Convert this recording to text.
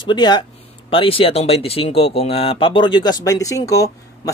Po diha parisi atong 25 kung pabor jud kas 25.